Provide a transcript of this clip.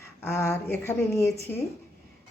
আর এখানে নিয়েছি।